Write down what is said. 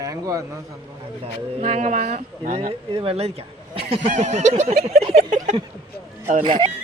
മാങ്ങ മാങ്ങ. ഇത് വെള്ളരിക്ക. അതല്ല.